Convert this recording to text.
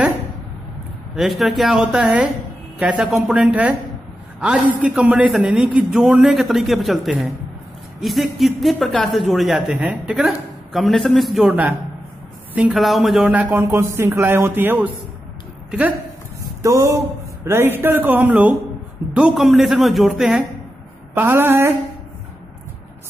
Register क्या होता है, कैसा कंपोनेंट है, आज इसके कॉम्बिनेशन यानी कि जोड़ने के तरीके पर चलते हैं। इसे कितने प्रकार से जोड़े जाते हैं, ठीक है ना। कॉम्बिनेशन में जोड़ना है, श्रृंखलाओं में जोड़ना है, कौन कौन सी श्रृंखलाएं होती है उस, ठीक है। तो रजिस्टर को हम लोग दो कॉम्बिनेशन में जोड़ते हैं। पहला है।